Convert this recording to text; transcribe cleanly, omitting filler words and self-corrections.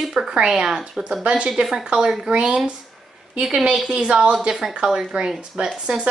SuperCrayons with a bunch of different colored greens. You can make these all different colored greens, but since